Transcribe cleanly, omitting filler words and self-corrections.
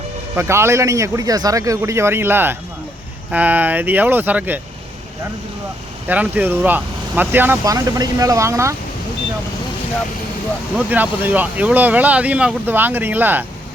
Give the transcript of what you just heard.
இப்போ காலையில் நீங்கள் குடிக்க சரக்கு குடிக்க வரீங்களா? இது எவ்வளோ சரக்கு? 220 ரூபா. மத்தியானம் 12 மணிக்கு மேலே வாங்கினா 145 ரூபா. 145 ரூபா. இவ்வளோ விலை அதிகமாக கொடுத்து வாங்குறீங்களா?